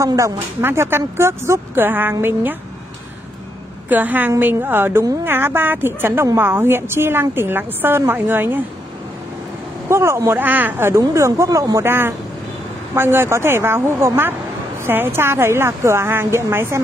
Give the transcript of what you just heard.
Không đồng, mang theo căn cước giúp cửa hàng mình nhé. Cửa hàng mình ở đúng ngã ba thị trấn Đồng Mỏ, huyện Chi Lăng, tỉnh Lạng Sơn mọi người nhé. Quốc lộ 1A, ở đúng đường quốc lộ 1A. Mọi người có thể vào Google Maps sẽ tra thấy là cửa hàng điện máy xe.